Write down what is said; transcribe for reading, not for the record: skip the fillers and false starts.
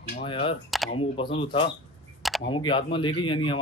हाँ यार, मामू को पसंद तो था, मामू की आत्मा लेके ही यानी।